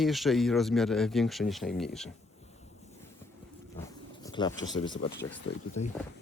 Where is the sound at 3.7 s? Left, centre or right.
Centre.